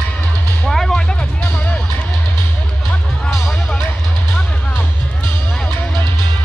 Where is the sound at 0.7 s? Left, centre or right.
Centre.